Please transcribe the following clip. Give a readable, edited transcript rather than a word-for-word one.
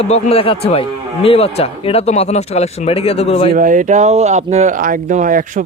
বকনা দেখাচ্ছে ভাই, মেয়ে বাচ্চা, এটা তো মাথা নষ্ট কালেকশন ভাই, এটা কি এত করে ভাই? জি ভাই, এটাও আপনার একদম 100।